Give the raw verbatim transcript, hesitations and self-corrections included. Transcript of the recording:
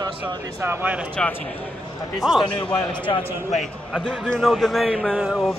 Also this uh, wireless charging. Uh, this Ah. is the new wireless charging plate. Uh, do, do you know the name uh, of